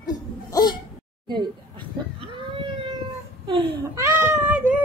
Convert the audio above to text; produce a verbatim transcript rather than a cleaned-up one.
Okay. Ah, there.